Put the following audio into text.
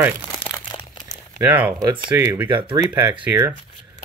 Right. Now, let's see. We got 3 packs here.